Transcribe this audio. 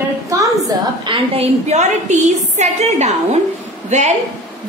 Comes up and the impurities settle down, when